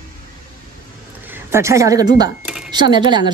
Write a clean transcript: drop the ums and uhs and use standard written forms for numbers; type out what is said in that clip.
再拆下这个主板，上面这两个。